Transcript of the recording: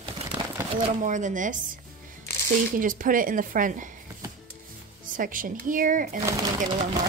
A little more than this. So you can just put it in the front section here, and then you get a little more.